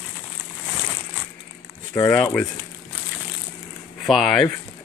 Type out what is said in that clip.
Start out with 5.